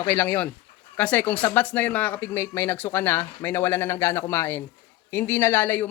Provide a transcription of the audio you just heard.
Okay lang yon. Kasi kung sa batch na yun mga kapigmate, may nagsuka na, may nawala na ng gana kumain, hindi na lalayo.